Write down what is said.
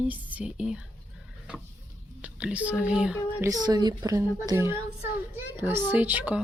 Місці і тут лісові принти. Лисичка.